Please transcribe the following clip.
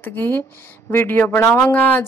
की वीडियो बनावांगा।